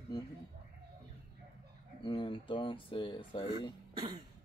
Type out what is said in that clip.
Entonces ahí.